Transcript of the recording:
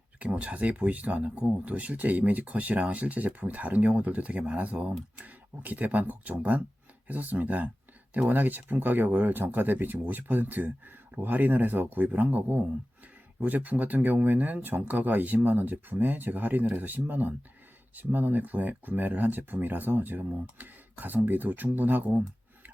이렇게 뭐 자세히 보이지도 않았고 또 실제 이미지 컷이랑 실제 제품이 다른 경우들도 되게 많아서 뭐 기대 반 걱정 반 했었습니다. 근데 워낙에 제품 가격을 정가 대비 지금 50%로 할인을 해서 구입을 한 거고, 이 제품 같은 경우에는 정가가 20만원 제품에 제가 할인을 해서 10만원에 구매를 한 제품이라서 제가 뭐 가성비도 충분하고.